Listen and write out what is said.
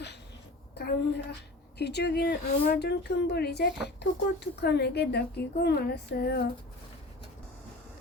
길쭉이는 아마존 큰부리새 토코투칸에게 낚이고 말았어요.